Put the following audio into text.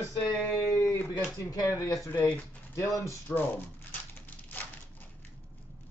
Say, because Team Canada yesterday, Dylan Strome.